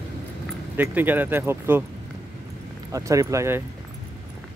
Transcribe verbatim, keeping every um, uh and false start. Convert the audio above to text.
देखते हैं क्या रहता है, होप सो अच्छा रिप्लाई आए।